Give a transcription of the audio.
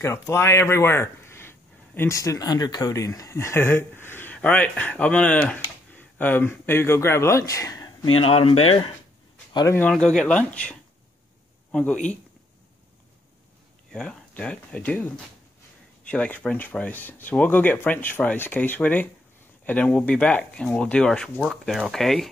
Gonna fly everywhere. Instant undercoating. All right, I'm gonna maybe go grab lunch. Me and Autumn Bear. Autumn, you wanna go get lunch? Wanna go eat? Yeah, Dad, I do. She likes French fries. So we'll go get French fries, okay, sweetie? And then we'll be back and we'll do our work there, okay?